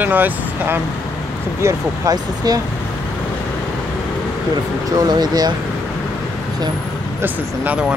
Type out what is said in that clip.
Nice, some beautiful places here. Beautiful jewellery there. So this is another one.